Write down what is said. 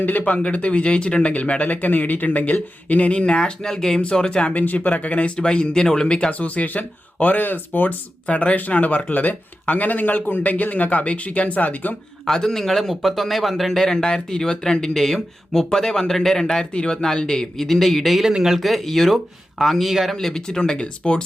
ഇവന്റിൽ പങ്കെടുത്ത് വിജയിച്ചിട്ടുണ്ടെങ്കിൽ, മെഡലൊക്കെ നേടിയിട്ടുണ്ടെങ്കിൽ, in any national games or championship recognised by Indian Olympic Association or sports federation ആണ് പറഞ്ഞിട്ടുള്ളത്. അങ്ങനെ നിങ്ങൾക്കുണ്ടെങ്കിൽ നിങ്ങൾക്ക് അപേക്ഷിക്കാൻ സാധിക്കും. അതും നിങ്ങൾ 31/12/2022-ന്റെയും 30/12/2024-ന്റെയും ഇതിന്റെ ഇടയിൽ നിങ്ങൾക്ക് ഈ ഒരു അംഗീകാരം ലഭിച്ചിട്ടുണ്ടെങ്കിൽ, സ്പോർട്സ്.